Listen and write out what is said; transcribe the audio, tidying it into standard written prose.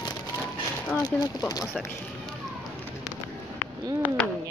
No, aquí no ocupamos aquí.